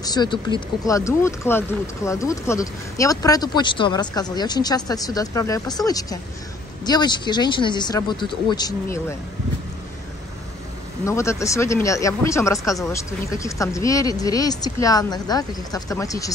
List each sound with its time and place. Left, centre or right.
0.0 s speech: centre
11.1 s speech: centre